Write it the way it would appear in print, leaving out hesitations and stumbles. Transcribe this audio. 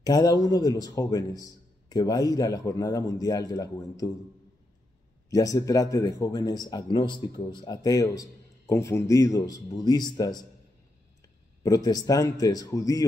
Cada uno de los jóvenes que va a ir a la Jornada Mundial de la Juventud, ya se trate de jóvenes agnósticos, ateos, confundidos, budistas, protestantes, judíos,